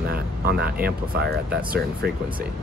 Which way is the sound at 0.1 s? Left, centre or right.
Right.